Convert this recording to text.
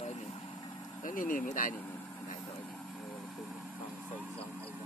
នេះនេះមានដៃនេះដៃទៅនេះ អូគឺសងសៃសងអី។